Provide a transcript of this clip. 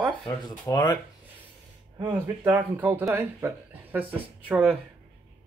Roger the Pirate. Oh, it's a bit dark and cold today, but let's just try to.